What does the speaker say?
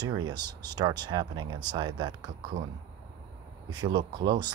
Serious starts happening inside that cocoon. If you look closely,